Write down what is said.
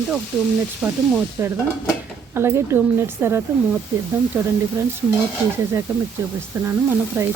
ఒక 2 మినిట్స్ పాటు మూత పెడదాం. అలాగే 2 మినిట్స్ తర్వాత మూత తీద్దాం. చూడండి ఫ్రెండ్స్, మూత తీసేసాక మీకు చూపిస్తున్నాను. మనం ఫ్రై.